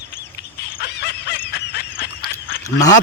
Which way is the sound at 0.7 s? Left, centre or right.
Left.